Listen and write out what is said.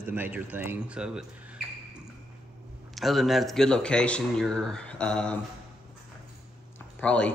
The major thing. So, but other than that, it's a good location. You're probably